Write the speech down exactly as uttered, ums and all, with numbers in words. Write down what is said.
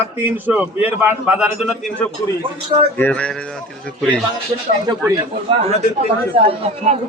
তিনশো, বিয়ের বা- বাজারের জন্য তিনশো কুড়ি। বিয়ের বাজারের জন্য তিনশো কুড়ি। তিনশো কুড়ি, কোনোদিন তিনশো।